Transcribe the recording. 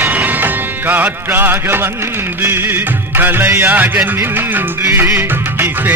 காற்றாக வந்து கலையாக நின்று இசை.